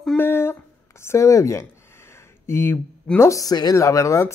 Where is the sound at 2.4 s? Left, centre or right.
Left.